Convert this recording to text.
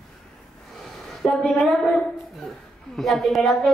La primera.